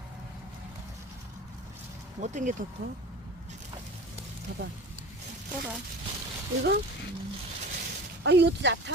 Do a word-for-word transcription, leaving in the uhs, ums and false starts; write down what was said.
어떤 게 더 커? 봐봐. 봐봐. 이거? 아, 이것도 얕아.